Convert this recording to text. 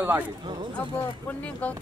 लागि। अब पुण्य।